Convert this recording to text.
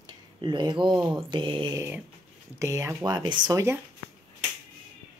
Luego de agua de soya.